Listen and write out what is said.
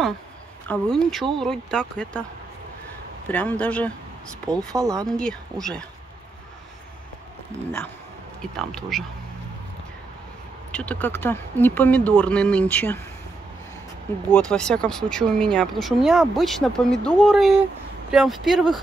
А вы ничего, вроде так это. Прям даже с полфаланги уже. Да, и там тоже. Что-то как-то не помидорный нынче год, во всяком случае, у меня. Потому что у меня обычно помидоры прям в первых